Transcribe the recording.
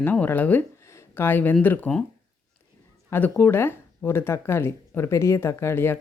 ஓரளவு காய் வெந்திருக்கும். அது கூட ஒரு தக்காளி, ஒரு பெரிய தக்காளியாக.